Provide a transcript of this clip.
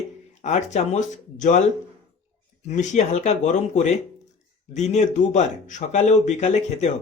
8 চামচ জল মিশিয়ে হালকা গরম করে দিনে দুবার সকালে ও বিকালে খেতে হবে।